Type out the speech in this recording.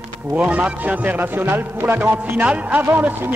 Pour un match international, pour la grande finale, avant le signal.